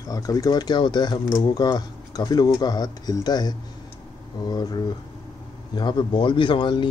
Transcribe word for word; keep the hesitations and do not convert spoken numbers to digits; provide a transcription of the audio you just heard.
कभी कभार क्या होता है, हम लोगों का, काफ़ी लोगों का हाथ हिलता है और यहाँ पे बॉल भी संभालनी।